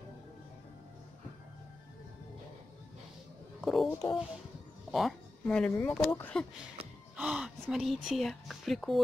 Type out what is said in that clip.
Круто. О, мой любимый уголок. Смотрите, как прикольно.